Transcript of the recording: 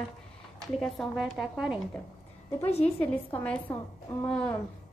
Explicação vai até a 40. Depois disso, eles começam uma.